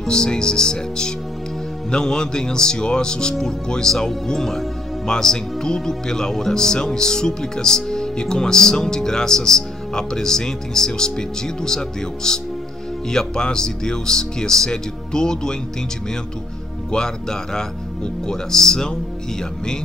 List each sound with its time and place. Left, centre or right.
0.0 s speech: centre
16.9 s speech: centre